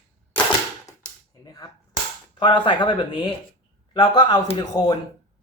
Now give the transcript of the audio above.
เห็นไหมครับ พอเราใส่เข้าไปแบบนี้ เราก็เอาซิลิโคน